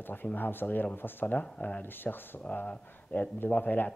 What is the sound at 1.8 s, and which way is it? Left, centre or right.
Speech, left.